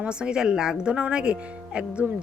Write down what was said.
আমার সঙ্গে যা লাগতো না ওনাকে একদম।